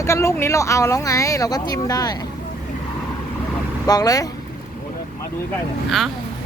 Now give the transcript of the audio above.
ก็ลูกนี้เราเอาแล้วไง เราก็จิ้มได้ บอกเลย มาดูใกล้ๆหน่อย อ่ะ